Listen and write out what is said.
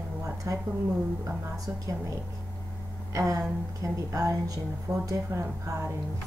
What type of move a muscle can make, and can be arranged in four different patterns.